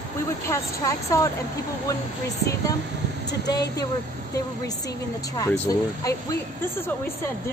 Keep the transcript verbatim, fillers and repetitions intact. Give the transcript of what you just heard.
We would pass tracts out and people wouldn't receive them. Today they were they were receiving the tracts. Praise the Lord. I, we, this is what we said.